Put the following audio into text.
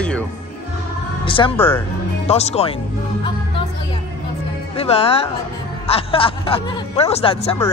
You. December, Toscoin. Oh, yeah. Toscoin. Diba? When was that? December,